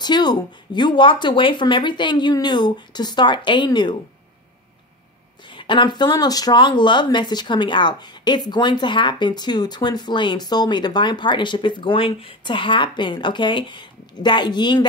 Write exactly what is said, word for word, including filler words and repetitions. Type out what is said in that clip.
Two, you walked away from everything you knew to start anew. And I'm feeling a strong love message coming out. It's going to happen too. Twin flame, soulmate, divine partnership. It's going to happen, okay? That yin,